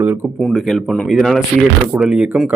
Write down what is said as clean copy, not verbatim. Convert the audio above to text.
பூண்டு ஹெல்ப் பண்ணும். இதனால் சீரற்ற குடல் இயக்கம்,